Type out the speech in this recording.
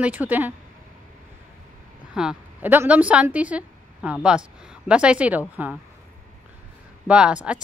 नहीं छूते हैं। हाँ, एकदम एकदम शांति से। हाँ, बस बस ऐसे ही रहो। हाँ, बस अच्छा।